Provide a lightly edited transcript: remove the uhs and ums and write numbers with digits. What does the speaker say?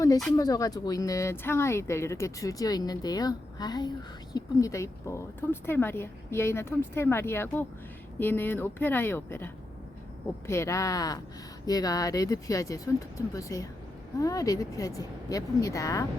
네, 심어져 가지고 있는 창아이들 이렇게 줄지어 있는데요. 아유, 이쁩니다. 이뻐. 톰스텔 마리아. 이 아이는 톰스텔 마리아고 얘는 오페라예요. 오페라. 오페라. 얘가 레드 피아제. 손톱 좀 보세요. 아, 레드 피아제 예쁩니다.